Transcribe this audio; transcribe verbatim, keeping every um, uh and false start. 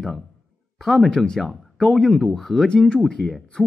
等，它们正向高硬度合金铸铁粗。